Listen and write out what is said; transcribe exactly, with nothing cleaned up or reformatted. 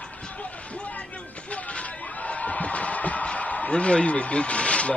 Where did I even get these?